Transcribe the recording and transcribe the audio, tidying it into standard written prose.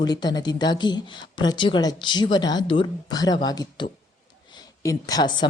ಉಳಿತನದಿಂದಾಗಿ ಪ್ರಜೆಗಳ ಜೀವನ ದುರ್ಭರವಾಗಿತ್ತು. ಇಂಥ.